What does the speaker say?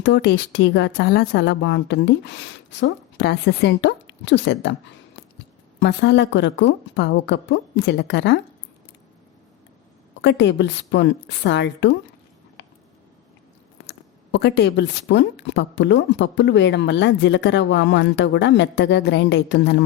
ఎంతో టేస్టీగా చాలా చాలా బాగుంటుంది. సో ప్రాసెస్ ఏంటో చూసేద్దాం. మసాలా కొరకు పావు కప్పు జీలకర్ర, 1 table spoon salt, 1 table spoon పప్పులు. పప్పులు వేయడం వల్ల జీలకర్ర వాము అంతా కూడా మెత్తగా గ్రైండ్ అవుతుందన్నమాట.